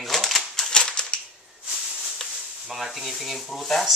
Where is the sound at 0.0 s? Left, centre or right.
Centre.